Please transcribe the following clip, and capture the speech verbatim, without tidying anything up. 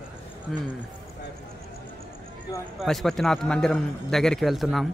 పశుపతినాథ్ మందిరం దగ్గరికి వెళ్తున్నాం.